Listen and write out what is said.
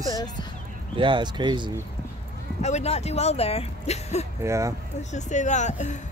Yeah, it's crazy. I would not do well there. Yeah. Let's just say that.